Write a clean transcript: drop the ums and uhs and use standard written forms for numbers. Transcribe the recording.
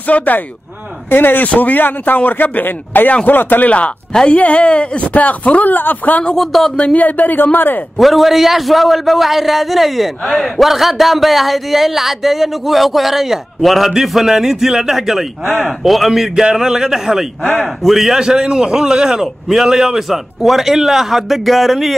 Soo daayo inay ishubiyaan intaan war ka bixin ayaan kula tali lahaa. Hayehee, istaakfirulla afkaan ugu doodnay miyay beriga mare? Warwariyaashu awalba waxay raadinayeen warqadan bay ahayd iyo in la caddeeyo ninku wuxuu ku xidhan yahay. War haddii fanaaniintii la dhex galay oo Amiir Gaarana laga dhex helay, weriyaashana in waxuun laga helo miyaad la yaabaysaan? War ilaa hadda Gaarani.